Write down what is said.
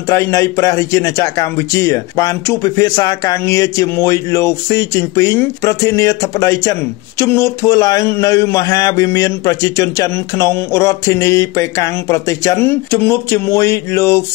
ត្រីនៃព្រះរាជាណាចក្រកម្ពុជា បានជួបពិភាក្សាការងារជាមួយលោកស៊ីជីនពីង ប្រធានាធិបតីចិន។ ជំនួបធ្វើឡើងនៅមហាវិមានប្រជាជនចិនក្នុងរដ្ឋធានីប៉េកាំងប្រទេសចិន។ ជំនួបជាមួយលោក